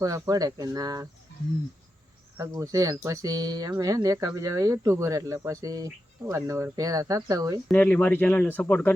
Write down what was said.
ખબર પડે કે ના હગું છે. ને પછી અમે હે ને એકાબીજા યુટ્યુબર, એટલે પછી અવારનવાર ભેગા થતા હોય. અને એટલી મારી ચેનલને સપોર્ટ.